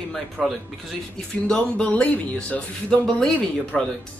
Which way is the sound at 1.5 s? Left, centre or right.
Centre.